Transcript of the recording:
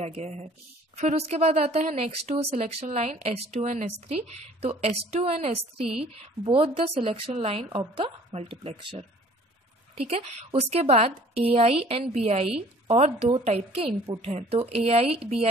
गया है। फिर उसके बाद आता है next to selection line S2 and S3। तो S2 and S3 both the selection line of the multiplexer, ठीक है। उसके बाद AI and BI और दो टाइप के इनपुट हैं। तो AI BI।